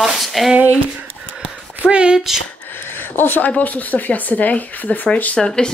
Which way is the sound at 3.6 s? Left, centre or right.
Left.